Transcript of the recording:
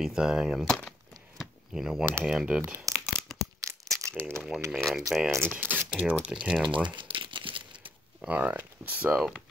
thing, and, you know, one-handed, being the one-man band here with the camera. All right, so.